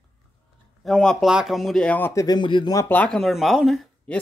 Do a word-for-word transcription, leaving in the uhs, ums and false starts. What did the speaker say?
É uma placa, é uma T V munida de uma placa normal, né? Esse